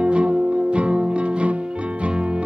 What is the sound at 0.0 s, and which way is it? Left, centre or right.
Music, right.